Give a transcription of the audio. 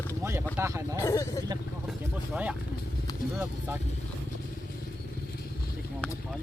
Kuv muab yam pas tas hais ntawd, ib leeg kuv kev npau suav yom. Kuv xav ces kuv mus thov.